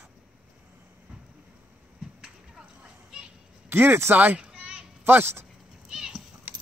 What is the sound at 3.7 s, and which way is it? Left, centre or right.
Speech, right.